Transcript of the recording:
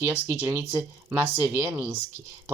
Kijowskiej dzielnicy Masywie Miński.